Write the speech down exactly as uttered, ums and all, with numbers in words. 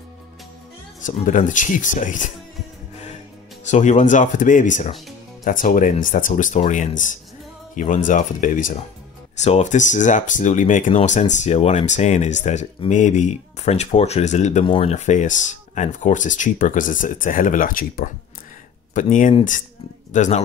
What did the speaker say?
Something a bit on the cheap side. So he runs off with the babysitter. That's how it ends. That's how the story ends. He runs off with the babysitter. So if this is absolutely making no sense to you, what I'm saying is that maybe French Portrait is a little bit more in your face. And of course it's cheaper because it's, it's a hell of a lot cheaper. But in the end, there's not